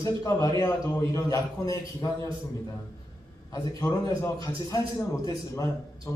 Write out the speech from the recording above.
요셉과 마리아도 이런 약혼의 기간이었습니다. 아직 결혼해서 같이 살지는 못했지만.